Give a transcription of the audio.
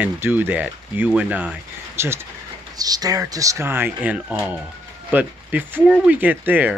And do that, you and I. Just stare at the sky in awe. But before we get there,